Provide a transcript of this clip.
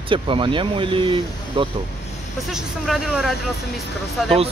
Prema njemu ili gotovo? Pa sve što sam radila, radila sam iskreno. Sad